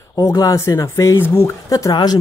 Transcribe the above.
Oglase na Facebook, da tražim.